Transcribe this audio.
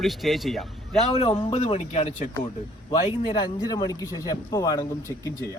Stay ചെയ്യാം. രാവിലെ 9 മണിക്കാണ് ചെക്കൗട്ട്. വൈകുന്നേരം 5:30 മണിക്ക് ശേഷം എപ്പോൾ വേണമെങ്കിലും ചെക്ക് ഇൻ ചെയ്യാം.